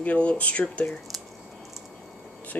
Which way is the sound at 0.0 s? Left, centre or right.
Left.